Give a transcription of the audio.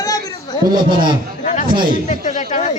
Ullapara 5।